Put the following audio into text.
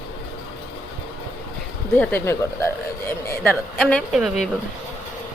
দুই হাতে এমনি করো, দাঁড়াও, এমনি দাঁড়াও, এমনি এভাবে এভাবে।